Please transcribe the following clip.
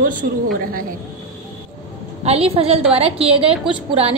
शुरू हो रहा है। अली फजल द्वारा किए गए कुछ पुराने।